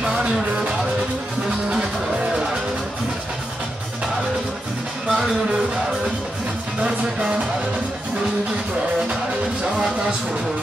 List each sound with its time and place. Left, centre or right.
0.0 s music: centre
5.0 s music: centre
6.8 s music: right